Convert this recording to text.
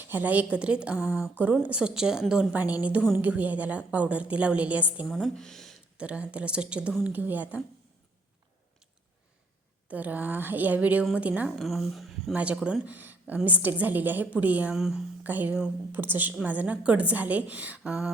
ह्याला एकत्रित करून स्वच्छ दोन पाण्याने धुवून घेऊया. त्याला पावडर ती लावलेली असते म्हणून, तर त्याला स्वच्छ धुवून घेऊया आता. तर या व्हिडिओमध्ये ना माझ्याकडून मिस्टेक झालेली आहे. पुढे काही पुढचं माझं ना कट झाले.